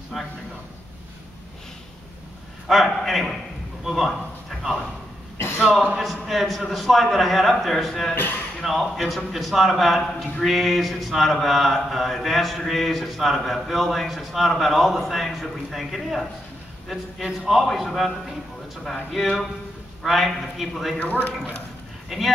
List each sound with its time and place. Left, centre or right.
0.1 s a sound: centre
2.7 s mantra: centre
3.8 s a sound: centre
5.9 s mantra: centre
8.1 s speech: left
8.5 s mantra: centre
19.1 s mantra: centre
21.0 s speech: left
22.1 s mantra: centre